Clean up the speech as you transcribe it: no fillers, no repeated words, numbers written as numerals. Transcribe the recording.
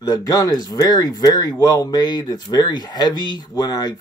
The gun is very, very well made. It's very heavy. When I